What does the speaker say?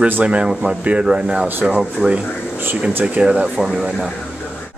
Grizzly Man with my beard right now, so hopefully she can take care of that for me right now.